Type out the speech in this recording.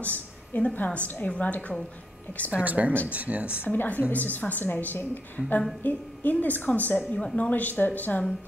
In the past, a radical experiment. Experiment, yes. I mean, I think this is fascinating. In this concept, you acknowledge that.